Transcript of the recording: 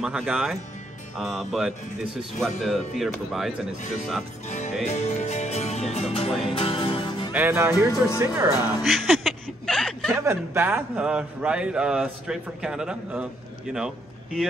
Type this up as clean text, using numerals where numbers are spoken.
Yamaha guy, but this is what the theater provides, and it's just up. Hey, you can't complain. And here's our singer, Kevin Bath, right, straight from Canada. You know, he.